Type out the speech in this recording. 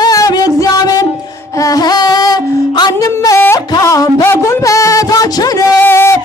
የእግዚአብሔር። አንመካም በጉልበታችን።